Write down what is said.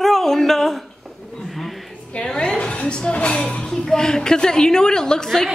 Cameron? I'm still going to keep going. Because you know what it looks like?